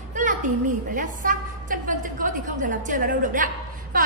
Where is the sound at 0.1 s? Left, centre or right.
Right.